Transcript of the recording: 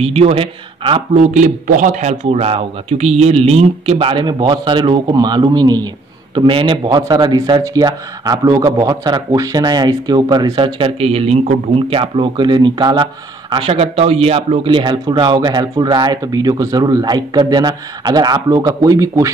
Video है आप लोगों के लिए बहुत हेल्पफुल रहा होगा, क्योंकि ये लिंक के बारे में बहुत सारे लोगों को मालूम ही नहीं है। तो मैंने बहुत सारा रिसर्च किया, आप लोगों का बहुत सारा क्वेश्चन आया इसके ऊपर, रिसर्च करके ये लिंक को ढूंढ के आप लोगों के लिए निकाला। आशा करता हूँ ये आप लोगों के लिए हेल्पफुल रहा होगा। हेल्पफुल रहा है तो वीडियो को ज़रूर लाइक कर देना। अगर आप लोगों का कोई भी क्वेश्चन